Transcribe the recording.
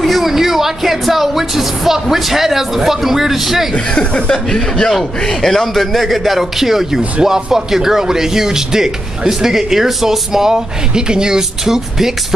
You and you, I can't tell which is fuck, which head has the fucking weirdest shape. Yo, and I'm the nigga that'll kill you while I fuck your girl with a huge dick. This nigga ear so small, he can use toothpicks for